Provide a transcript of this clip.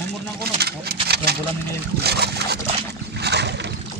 Umur nang kono. Gerombolan ini iku.